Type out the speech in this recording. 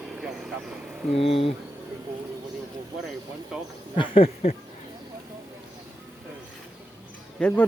เกี่ยวกับ ปลูกอยู่บ่เดียวปลูกบ่ได้ฝนตก เห็นเพิ่น